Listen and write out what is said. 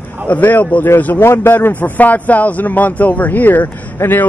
available. There's a one bedroom for $5,000 a month over here, and there